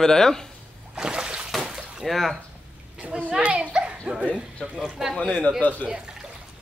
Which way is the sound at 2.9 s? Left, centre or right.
Right.